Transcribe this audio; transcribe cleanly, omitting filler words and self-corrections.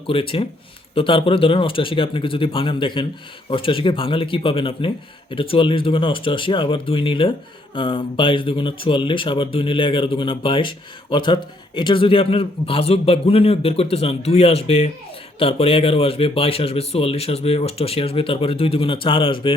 করেছি। তো তারপরে ধরেন 88কে আপনাকে যদি ভাঙান, দেখেন 88কে ভাঙালে কি পাবেন আপনি? এটা 44 দুগুণা 88, আবার 2 নিলে 22 দুগুণা 44, আবার 2 নিলে 11 দুগুণা 22। অর্থাৎ এটার যদি আপনার ভাজক বা গুণনীয়ক বের করতে চান, 2 আসবে, তারপরে 11 আসবে, 22 আসবে, 44 আসবে, 88 আসবে, তারপরে 2 দুগুণা 4 আসবে।